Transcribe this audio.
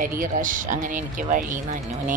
Very rush. അങ്ങനെ എനിക്ക് വഴിയിൽ നിന്ന് അന്നുവിനെ.